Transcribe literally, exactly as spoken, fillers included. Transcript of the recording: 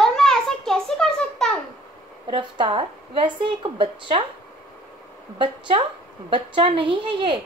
मैं ऐसा कैसे कर सकता हूँ? रफ्तार, वैसे एक बच्चा बच्चा बच्चा नहीं है ये।